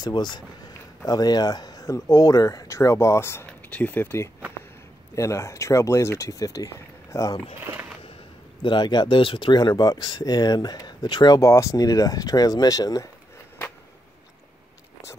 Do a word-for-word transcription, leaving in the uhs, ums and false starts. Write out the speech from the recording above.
It was of a uh, an older Trail Boss two fifty and a Trailblazer two fifty. Um, that I got those for three hundred bucks, and the Trail Boss needed a transmission, so